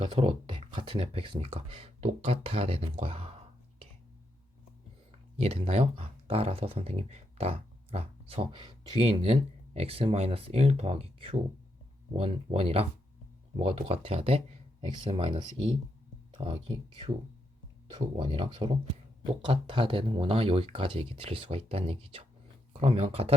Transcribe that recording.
서로 어때? 같은 fx니까 똑같아야 되는 거야. 이렇게. 이해됐나요? 아, 따라서 선생님, 따라서 뒤에 있는 x-1 더하기 q1 1이랑 뭐가 똑같아야 돼? x-2 더하기 q2 1이랑 서로 똑같아야 되는구나. 여기까지 얘기 드릴 수가 있다는 얘기죠. 그러면 같아.